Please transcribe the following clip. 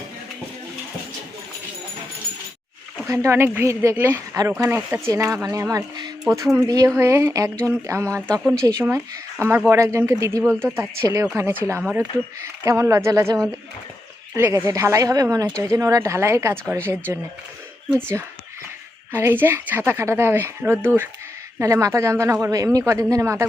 ওখানটা অনেক ভিড় দেখলে। আর ওখানে একটা চেনা, মানে আমার প্রথম বিয়ে হয়ে একজন, আমার তখন সেই সময় আমার বর একজনকে দিদি বলতো, তার ছেলে ওখানে ছিল। আমারও একটু কেমন লজ্জা লজ্জার মধ্যে লেগেছে। ঢালাই হবে মনে হচ্ছে, ওই জন্য ওরা ঢালাইয়ের কাজ করে সেই জন্যে, বুঝছো। আর এই যে ছাতা খাটাতে হবে রোদ্দুর, নাহলে মাথা যন্ত্রণা করবে। এমনি কদিন ধরে মাথা।